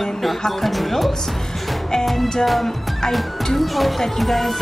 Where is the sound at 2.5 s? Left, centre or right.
Centre.